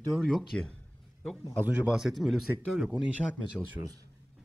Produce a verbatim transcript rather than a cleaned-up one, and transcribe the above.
Sektör yok ki. Yok mu? Az önce bahsettiğim öyle bir sektör yok. Onu inşa etmeye çalışıyoruz.